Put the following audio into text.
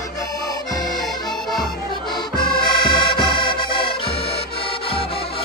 (no speech)